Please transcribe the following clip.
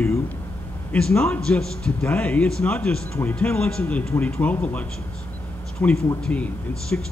It's not just today. It's not just 2010 elections and 2012 elections. It's 2014 and 16.